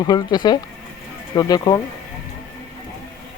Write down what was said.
ফেলতেছে। তো দেখুন।